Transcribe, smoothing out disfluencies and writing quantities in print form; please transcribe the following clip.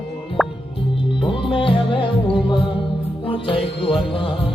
ของแม่แววมาหัวใจครวญว่า